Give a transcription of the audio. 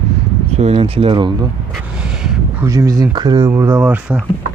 Söylentiler oldu. Bujimizin kırığı burada varsa.